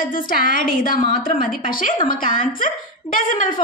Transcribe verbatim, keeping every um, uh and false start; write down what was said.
Just add ചെയ്താൽ മാത്രം മതി. പക്ഷേ നമുക്ക് ആൻസർ ഡെസിമൽ.